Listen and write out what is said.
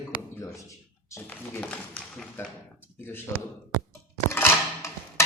Ilość, czy niewielką, taką ilość lodu.